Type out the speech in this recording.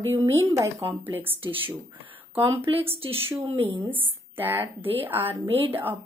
What do you mean by complex tissue? Complex tissue means that they are made up